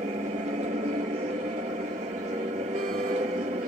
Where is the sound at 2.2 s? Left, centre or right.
Right.